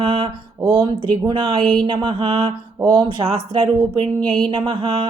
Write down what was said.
ఓం త్రిగుణాయై నమః. ఓం శాస్త్రరూపిణ్యై నమః.